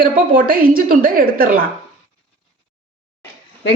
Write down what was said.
போட்ட இஞ்சி துண்டை எடுத்துடலாம்.